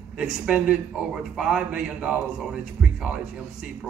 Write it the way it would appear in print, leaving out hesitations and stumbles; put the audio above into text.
Expended over $5 million on its pre-college MC program.